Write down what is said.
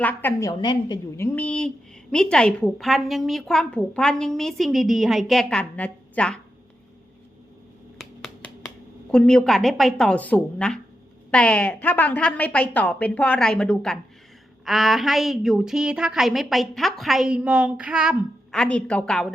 รักกันเหนียวแน่นกันอยู่ ยังมีใจผูกพันยังมีความผูกพันยังมีสิ่งดีๆ ให้แก่กันนะจ๊ะ คุณมีโอกาสได้ไปต่อสูงนะ แต่ถ้าบางท่านไม่ไปต่อเป็นเพราะอะไรมาดูกัน ให้อยู่ที่ถ้าใครไม่ไป ถ้าใครมองข้ามอดีตเก่าๆ